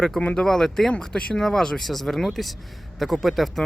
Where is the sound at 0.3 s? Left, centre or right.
Centre.